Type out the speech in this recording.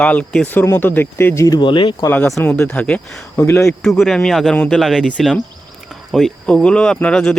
লাল কেশর মতো দেখতে, জির বলে, কলা গাছের মধ্যে থাকে, ওগুলো একটু করে আমি আগার মধ্যে লাগাই দিছিলাম। ওগুলো আপনারা যদি